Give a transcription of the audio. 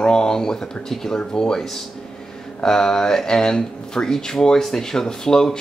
Wrong with a particular voice. And for each voice they show the flow